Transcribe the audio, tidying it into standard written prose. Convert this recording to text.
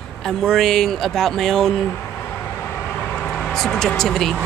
I'm worrying about my own subjectivity.